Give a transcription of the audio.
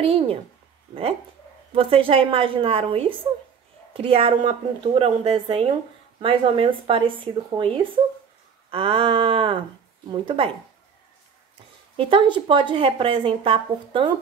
Né? Vocês já imaginaram isso? Criar uma pintura, um desenho mais ou menos parecido com isso? Ah, muito bem. Então, a gente pode representar, portanto,